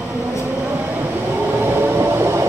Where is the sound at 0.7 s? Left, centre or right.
Right.